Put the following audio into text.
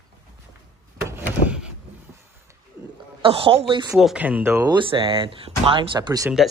A hallway full of candles and pipes. I presume that's